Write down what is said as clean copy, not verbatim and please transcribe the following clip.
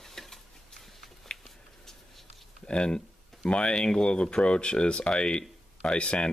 And my angle of approach is I sand